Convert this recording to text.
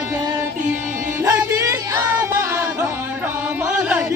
ᱡᱟᱹᱛᱤ ᱞᱟᱹᱜᱤᱫ, ᱟᱢᱟᱜ ᱫᱷᱚᱨᱚᱢ ᱞᱟᱹᱜᱤᱫ᱾